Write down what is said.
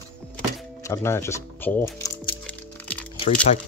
I don't know, just poor. 3-pack.